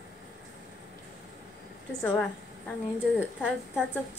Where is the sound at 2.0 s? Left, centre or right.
Centre.